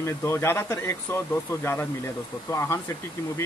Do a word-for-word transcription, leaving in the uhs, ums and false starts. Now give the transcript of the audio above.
में दो, ज़्यादातर एक सौ दो सौ ज़्यादा मिले दोस्तों। तो अहान शेट्टी की मूवी।